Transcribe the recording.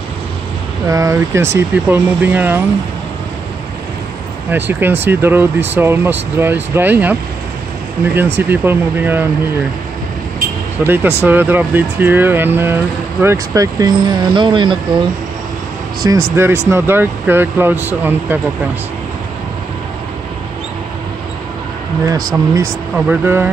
We can see people moving around. As you can see, the road is almost dry, it's drying up, and you can see people moving around here. So latest weather update here, and we're expecting no rain at all since there is no dark clouds on top of us. There's some mist over there.